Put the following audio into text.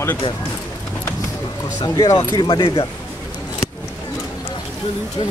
Hongera wakili Madega.